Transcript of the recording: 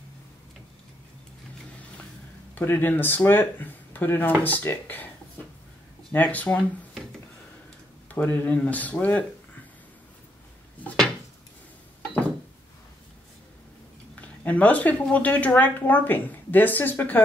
Put it in the slit, put it on the stick. Next one, put it in the slit. And most people will do direct warping. This is because